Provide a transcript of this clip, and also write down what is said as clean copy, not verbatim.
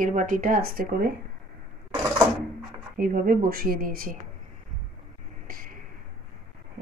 এর বাটিটা আস্তে করে এইভাবে বসিয়ে দিয়েছি।